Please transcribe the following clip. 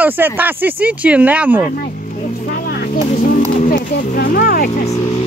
Você tá se sentindo, né, amor? Mas eu te falar, aqueles homens perderam pra nós, Francisco.